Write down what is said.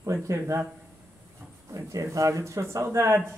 Puncher W. Puncher W deixou saudade.